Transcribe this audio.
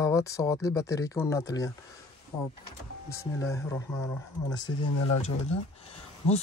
Kilovat soatli batareyka o'rnatilgan. Hop, bismillahirrohmanirrohim. Mana сиденья lar joyida. Bu.